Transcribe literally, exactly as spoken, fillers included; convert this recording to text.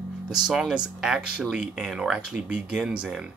The song is actually in, or actually begins in,